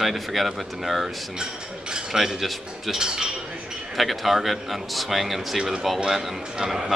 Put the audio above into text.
Try to forget about the nerves and try to just pick a target and swing and see where the ball went, and.